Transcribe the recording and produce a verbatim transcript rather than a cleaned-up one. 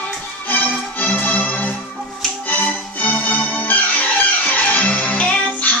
It's